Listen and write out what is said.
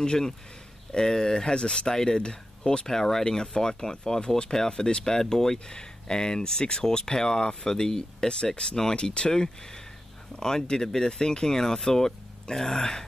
Engine has a stated horsepower rating of 5.5 horsepower for this bad boy and 6 horsepower for the SX92. I did a bit of thinking and I thought,